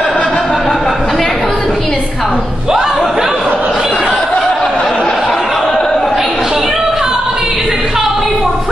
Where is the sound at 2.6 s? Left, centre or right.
Centre.